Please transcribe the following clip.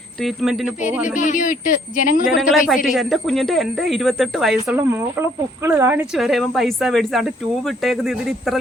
ട്രീറ്റ്മെന്റിന് പോകാൻ വീഡിയോ ഇട്ട് ജനങ്ങളെ പറ്റിച്ച് എന്റെ കുഞ്ഞിന്റെ, എന്റെ 28 വയസ്സുള്ള മോക്കളെ പൊക്കിള് കാണിച്ചു വരെ ഇവൻ പൈസ മേടിച്ചാണ്ട് ട്യൂബ് ഇട്ടേക്കുന്നത്. ഇതിന് ഇത്ര.